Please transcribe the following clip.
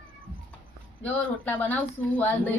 જો રોટલા બનાવશું હાલ. દહીં.